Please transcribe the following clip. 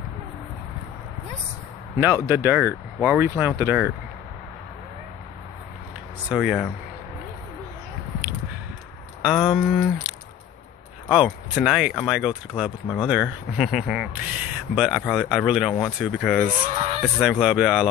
Yes. No, the dirt. Why were you playing with the dirt? So yeah. Oh, tonight I might go to the club with my mother. But I really don't want to because it's the same club that I